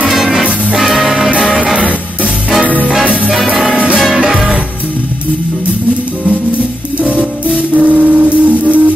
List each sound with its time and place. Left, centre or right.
0.1 s music: centre
3.7 s music: right
7.5 s music: right